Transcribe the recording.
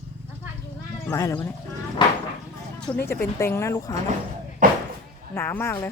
ไม้อะไรวะเนี่ย ชุดนี้จะเป็นเต็งนะลูกค้านะ หนามากเลย